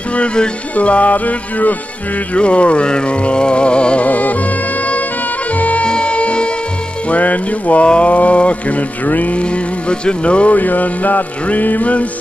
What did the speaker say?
With a cloud at your feet, you're in love. When you walk in a dream, but you know you're not dreaming.